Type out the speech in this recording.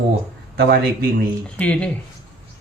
แต่ว่าเลขวิ่งนี่ สี่เด้